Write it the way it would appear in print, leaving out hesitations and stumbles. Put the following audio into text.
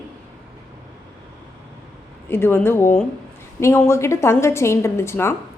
இது வந்து ஓம். நீங்கள் உங்கள்கிட்ட தங்க செயின் இருந்துச்சுன்னா.